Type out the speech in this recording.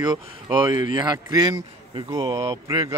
यो यहाँ क्रेनको प्रयोग।